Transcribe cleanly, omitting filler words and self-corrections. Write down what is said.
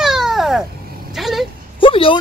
Charlie, who be the owner?